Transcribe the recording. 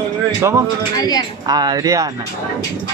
¿Cómo? Adriana. Adriana.